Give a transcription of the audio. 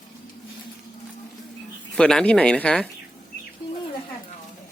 เปิดร้านที่ไหนนะคะ ที่นี่แหละค่ะ